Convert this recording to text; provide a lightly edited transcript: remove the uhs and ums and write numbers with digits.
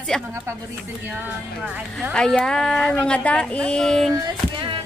Mga paborito niyo, mga ano. Ayan, mga daing.